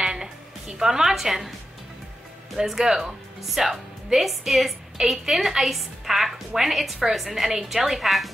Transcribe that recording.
And keep on watching. Let's go. So this is a thin ice pack when it's frozen and a jelly pack.